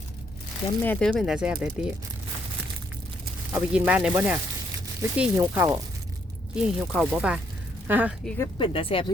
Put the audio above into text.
ยำแม่เธอเป็นตาแซ่บแต่ติ เอาไปกินบ้านได้บ่เนี่ย หรือกี้หิวข้าว กี้หิวข้าวบ่ป่ะฮะกี้ก็เป็นตาแซ่บ